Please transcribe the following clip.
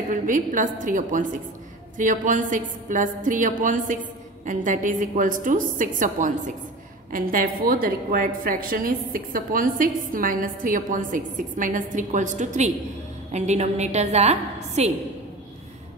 It will be plus 3 upon 6. 3 upon 6 plus 3 upon 6, and that is equals to 6 upon 6. And therefore the required fraction is 6 upon 6 minus 3 upon 6. 6 minus 3 equals to 3, and denominators are same.